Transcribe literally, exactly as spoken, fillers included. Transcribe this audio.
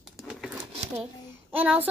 Okay. And also.